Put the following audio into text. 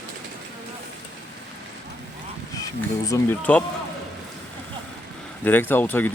Şimdi uzun bir top. Direkt out'a gidiyor.